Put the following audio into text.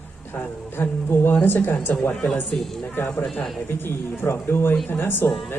ทางท่านผู้ว่าราชการจังหวัดกาฬสินธุ์นะครับประธานในพิธีพร้อมด้วยคณะสงฆ์